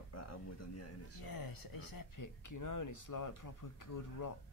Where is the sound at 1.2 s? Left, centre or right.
Left.